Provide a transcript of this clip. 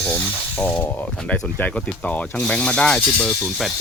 ผมก็ท่านใดสนใจก็ติดต่อช่างแบงค์มาได้ที่เบอร์